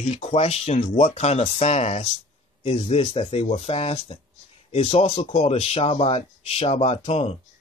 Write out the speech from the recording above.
He questions what kind of fast is this that they were fasting. It's also called a Shabbat Shabbaton.